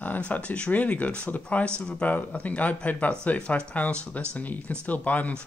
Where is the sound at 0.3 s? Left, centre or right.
Centre.